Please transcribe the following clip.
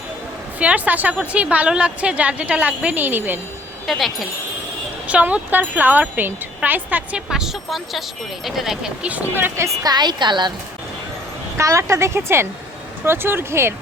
Fierce, আশা করছি ভালো লাগছে, যার যেটা লাগবে নিয়ে নেবেন। এটা দেখেন চমৎকার flower print, price থাকছে 550 করে। এটা দেখেন কি সুন্দর একটা স্কাই কালার, কালারটা দেখেছেন, প্রচুর ঘের।